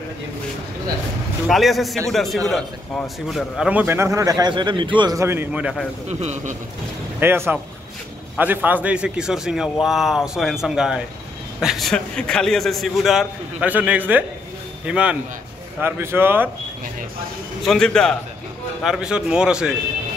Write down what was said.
কালি আছে শিবুদাৰ, শিবুদাৰ, অঁ শিবুদাৰ। আৰু মই বেনাৰখনো দেখাই আছোঁ, এতিয়া মিঠু আছে, চাবি নেকি? মই দেখাই আছোঁ। সেয়া চাওক, আজি ফাৰ্ষ্ট ডে আহিছে কিশোৰ সিংহা, ৱাও, চ' হেণ্ডচাম গাই। তাৰপিছত কালি আছে শিবুদাৰ, তাৰপিছত নেক্সট ডে হিমান, তাৰপিছত সঞ্জীৱ দা, তাৰপিছত মোৰ আছে।